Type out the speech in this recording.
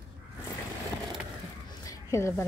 இதில்.